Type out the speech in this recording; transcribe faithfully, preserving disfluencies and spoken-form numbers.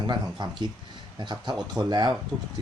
างด้านของความคิดนะครับ ถ้าอดทนแล้วทุก